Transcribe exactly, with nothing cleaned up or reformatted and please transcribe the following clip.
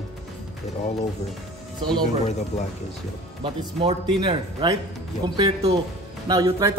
It all over. Even It's all over. Where the black is, yep. But it's more thinner, right? Yes. Compared to, now you try to